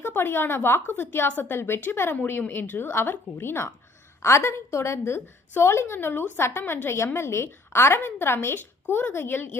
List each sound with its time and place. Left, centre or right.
0.0 s a woman's voice: left